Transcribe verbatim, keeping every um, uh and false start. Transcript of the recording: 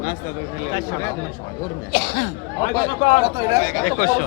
একুশশো।